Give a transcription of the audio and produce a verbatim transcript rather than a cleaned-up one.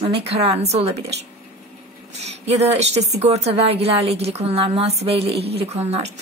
Kararınız olabilir. Ya da işte sigorta, vergilerle ilgili konular, muhasebeyle ilgili konular.